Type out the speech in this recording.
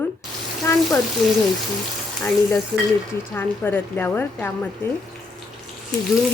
छान परतून घ्यायची आणि लसूण मिरची छान परतल्यावर त्यामध्ये शिजवून.